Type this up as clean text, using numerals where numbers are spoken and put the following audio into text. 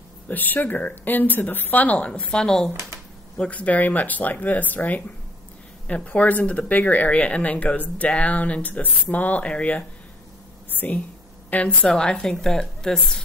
The sugar into the funnel, and the funnel looks very much like this, right? And it pours into the bigger area and then goes down into the small area. See? And so I think that this